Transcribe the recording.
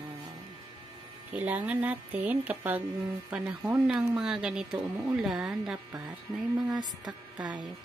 Kailangan natin kapag panahon ng mga ganito umuulan, dapat may mga stock tayo.